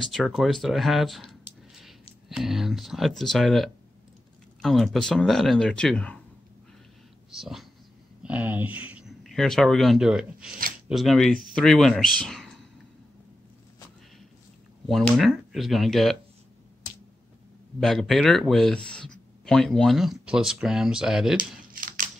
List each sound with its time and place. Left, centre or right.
0.0 s speech: centre
7.2 s speech: centre
14.9 s speech: centre
17.7 s speech: centre
21.4 s a sound: right